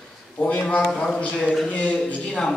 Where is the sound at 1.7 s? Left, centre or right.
Left.